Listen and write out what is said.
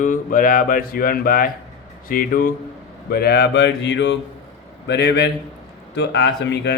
બરાબર C1 by C2 બરાબર 0, બરાબર. તો આ સમીકરણ.